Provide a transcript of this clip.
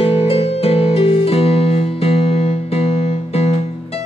(no speech)